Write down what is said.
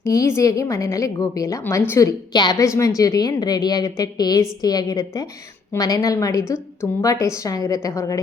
ಈಸಿಯಾಗಿ ಮನೆಯಲ್ಲಿ ಗೋಬಿ ಎಲ್ಲ ಮಂಚೂರಿ, cabbage manchurian ready ಆಗುತ್ತೆ. ಟೇಸ್ಟಿಯಾಗಿರುತ್ತೆ. ಮನೆಯಲ್ಲಿ ಮಾಡಿದ್ದು ತುಂಬ ಟೇಸ್ಟ್ ಚೆನ್ನಾಗಿರುತ್ತೆ ಹೊರಗಡೆ.